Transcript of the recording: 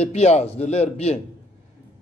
Pillages de leurs biens.